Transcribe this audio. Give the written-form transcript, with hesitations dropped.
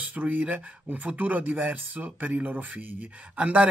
Costruire un futuro diverso per i loro figli. Andare.